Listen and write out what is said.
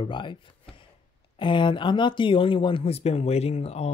Arrive. And I'm not the only one who's been waiting